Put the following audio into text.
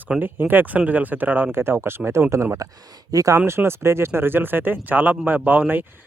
చేసుకోండి. ఇంకా excellent results అయితే రావడానికి అయితే అవకాశం అయితే ఉంటుందన్నమాట. ఈ కాంబినేషన్లో స్ప్రే చేసిన రిజల్ట్స్ అయితే చాలా బాగున్నాయి.